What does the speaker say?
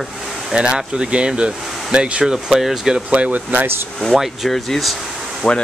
and after the game to make sure the players get to play with nice white jerseys when